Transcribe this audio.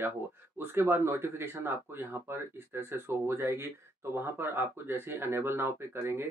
हो। उसके बाद नोटिफिकेशन आपको यहाँ पर इस तरह से शो हो जाएगी। तो वहाँ पर आपको जैसे ही अनेबल now पे करेंगे।